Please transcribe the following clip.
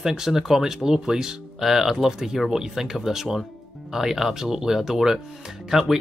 Thinks in the comments below, please. I'd love to hear what you think of this one. I absolutely adore it. Can't wait.